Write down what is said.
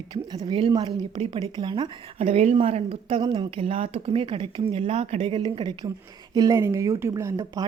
அது வேல்மாறல் எப்படி படிக்கலான்னா, அந்த வேல்மாறன் புத்தகம் நமக்கு எல்லாத்துக்குமே கிடைக்கும், எல்லா கடைகள்லையும் கிடைக்கும். இல்லை நீங்கள் யூடியூப்பில் அந்த பாட்டு.